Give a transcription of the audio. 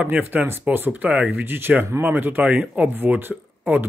W ten sposób, tak jak widzicie, mamy tutaj obwód od